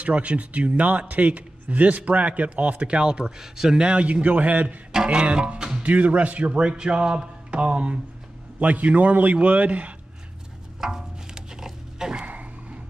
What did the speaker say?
Instructions, do not take this bracket off the caliper. So now you can go ahead and do the rest of your brake job like you normally would.